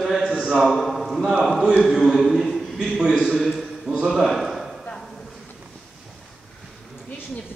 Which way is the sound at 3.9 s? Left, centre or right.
Centre.